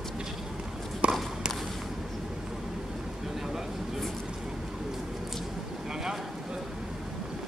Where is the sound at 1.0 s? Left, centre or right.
Right.